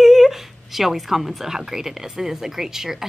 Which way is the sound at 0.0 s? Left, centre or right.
Centre.